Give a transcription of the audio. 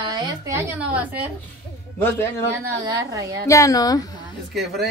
Este año no va a ser. No, este año no. Ya no agarra, ya. Ya no. Es que